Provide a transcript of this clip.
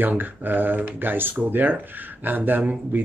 Young guys go there, and then we